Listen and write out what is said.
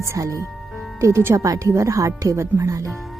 झाले. ते तिच्या पाठीवर हात ठेवत म्हणाले.